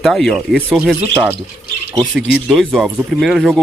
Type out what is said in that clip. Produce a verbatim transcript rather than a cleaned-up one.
Tá aí, ó. Esse foi o resultado. Consegui dois ovos. O primeiro jogou